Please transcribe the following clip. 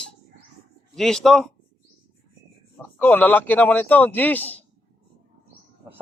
Gis to. Ako, ang lalaki naman ito, Gis.